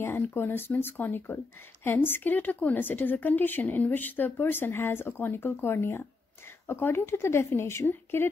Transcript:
And conus means conical. Hence, keratoconus, it is a condition in which the person has a conical cornea. According to the definition,